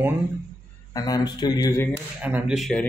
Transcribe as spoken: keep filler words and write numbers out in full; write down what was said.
And I'm still using it, and I'm just sharing.